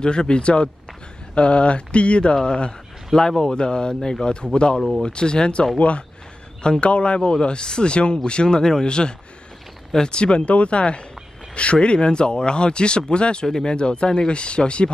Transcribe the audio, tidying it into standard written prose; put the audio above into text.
就是比较低的 level 的那个徒步道路。之前走过很高 level 的4星、5星的那种，就是基本都在水里面走，然后即使不在水里面走，在那个小溪旁。